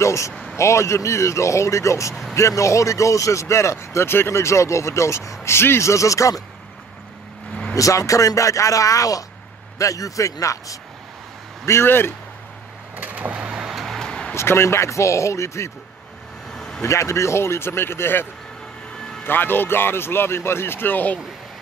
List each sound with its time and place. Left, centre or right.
0.0 s speech: left
5.5 s speech: left
7.7 s speech: left
11.6 s speech: left
12.9 s vehicle: right
13.7 s music: centre
14.3 s speech: left
16.5 s vehicle: centre
16.8 s speech: left
19.2 s speech: left